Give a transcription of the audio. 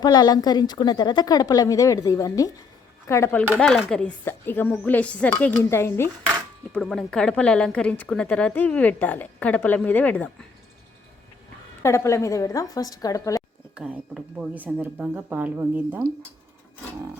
కడపలు అలంకరించుకున్న తర్వాత కడపల మీద పెడతా. ఇవన్నీ కడపలు కూడా అలంకరిస్తా. ఇక ముగ్గులు వేసేసరికి గింత అయింది. ఇప్పుడు మనం కడపలు అలంకరించుకున్న తర్వాత ఇవి పెట్టాలి. కడపల మీద పెడదాం. కడపల మీద పెడదాం ఫస్ట్ కడపల. ఇక ఇప్పుడు భోగి సందర్భంగా పాలు పొంగిద్దాం.